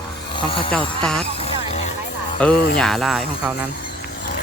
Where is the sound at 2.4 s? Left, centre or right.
Centre.